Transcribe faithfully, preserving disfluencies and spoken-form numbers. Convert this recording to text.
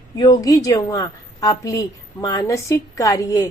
योगी जेव्हा आपली मानसिक कार्ये.